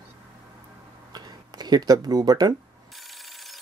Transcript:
Hit the blue button.